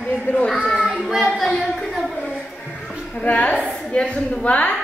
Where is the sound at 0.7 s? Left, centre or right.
Centre.